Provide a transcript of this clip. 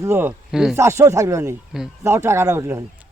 400 থাকলো নি, তাও টাকাটা উঠলো নি।